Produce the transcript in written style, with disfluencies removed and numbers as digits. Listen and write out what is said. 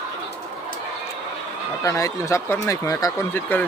અટાણા એટલું સાફ કરી નાખ્યું, કાકોને સેટ કરી.